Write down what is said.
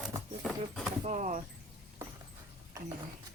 ปึ๊บปึ๊บแล้วก็ อันนี้